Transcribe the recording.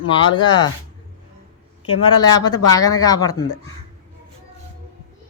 మామూలుగా కెమెరా లేకపోతే బాగానే కాపాడుతుంది.